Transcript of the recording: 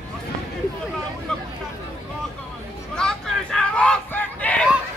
Na akkor is el van fekni!